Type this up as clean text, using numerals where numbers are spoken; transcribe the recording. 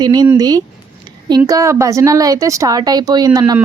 తినింది. ఇంకా భజనలు అయితే స్టార్ట్ అయిపోయిందన్నమాట.